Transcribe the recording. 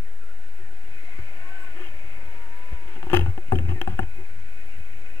(no speech)